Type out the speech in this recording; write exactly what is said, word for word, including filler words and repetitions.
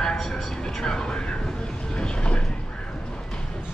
Accessing the travelator, please use the handrail.